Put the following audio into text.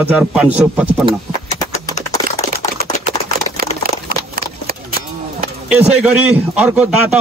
555। यसै गरी अर्को दाता।